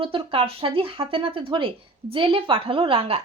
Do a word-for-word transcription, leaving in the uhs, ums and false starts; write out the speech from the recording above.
কারসাজি হাতে নাতে ধরে জেলে পাঠালো রাঙা।